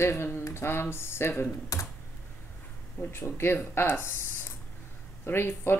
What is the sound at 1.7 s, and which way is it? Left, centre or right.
Computer keyboard, left.